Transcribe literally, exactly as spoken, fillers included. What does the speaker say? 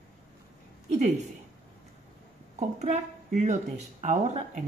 Y te dice, comprar lotes, ahorra en